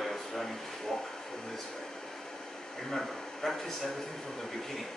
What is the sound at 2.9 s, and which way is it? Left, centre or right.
Speech, centre.